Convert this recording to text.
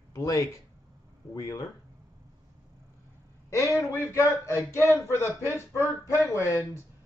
Blake Wheeler. And we've got, again for the Pittsburgh Penguins,